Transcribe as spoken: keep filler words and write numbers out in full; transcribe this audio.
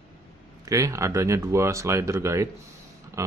Oke, adanya dua slider guide.